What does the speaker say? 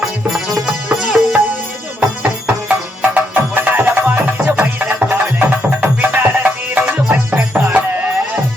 முன்னால பாயுது மயில காளை, பின்னால தீருது மச்ச காளை.